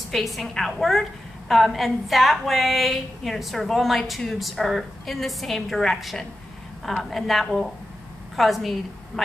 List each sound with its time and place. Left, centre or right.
0.1 s a woman's voice: centre